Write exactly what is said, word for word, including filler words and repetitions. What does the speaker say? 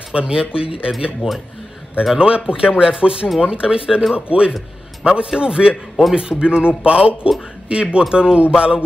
Isso pra mim é, coisa de, é vergonha. Tá ligado? Não é porque a mulher fosse um homem também seria a mesma coisa. Mas você não vê homem subindo no palco e botando o balango.